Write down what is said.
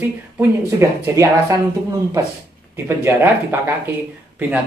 Punya sudah jadi alasan untuk numpes di penjara, dipakai binatang.